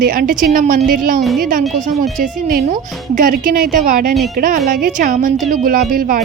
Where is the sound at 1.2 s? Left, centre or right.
Centre.